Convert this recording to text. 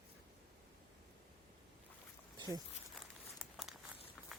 Sí.